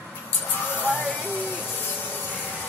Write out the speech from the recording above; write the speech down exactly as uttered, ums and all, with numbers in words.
Bye.